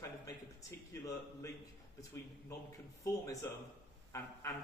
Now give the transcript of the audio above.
Kind of make a particular link between nonconformism and